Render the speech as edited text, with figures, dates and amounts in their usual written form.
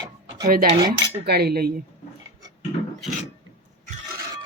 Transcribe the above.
હવે દાળને ઉકાળી લઈએ.